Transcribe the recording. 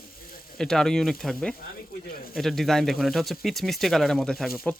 এটা আরও ইউনিক থাকবে। এটা ডিজাইন দেখুন, এটা হচ্ছে পিচ মিষ্টি কালারের মধ্যে থাকবে।